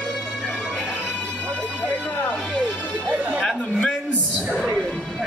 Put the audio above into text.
And the men's.